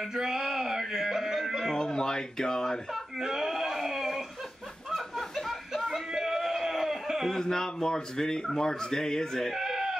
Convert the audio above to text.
Draw again. Oh my god. No! No! This is not Mark's day, is it?